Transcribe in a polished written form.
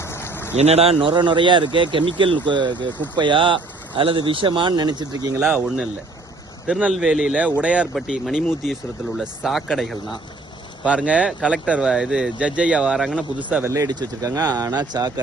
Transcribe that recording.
என்னடா நொர நொறையா இருக்கே, கெமிக்கல் குப்பையா அல்லது விஷமான்னு நினைச்சிட்டு இருக்கீங்களா? ஒன்றும் இல்லை. திருநெல்வேலியில உடையார்பட்டி மணிமூர்த்தீஸ்வரத்தில் உள்ள சாக்கடைகள் தான். பாருங்க, கலெக்டர் இது ஜட்ஜையா வராங்கன்னா புதுசா வெள்ளை அடிச்சு வச்சிருக்காங்க. ஆனா சாக்கடை.